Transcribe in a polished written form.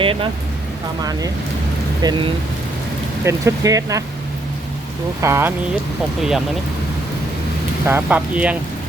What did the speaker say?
สนะ ประมาณนี้ เป็นชุดเคสนะ ดูขามียึดหกเหลี่ยมนะนี่ ขาปรับเอียง